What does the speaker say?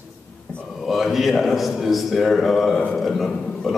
He asked, is there an